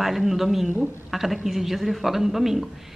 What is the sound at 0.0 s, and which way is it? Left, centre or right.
Speech, centre.